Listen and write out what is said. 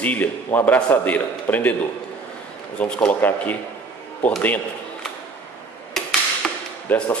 Uma abraçadeira, prendedor. Nós vamos colocar aqui por dentro desta.